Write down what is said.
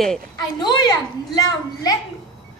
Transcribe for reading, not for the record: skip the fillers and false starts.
I know ya. Now let me.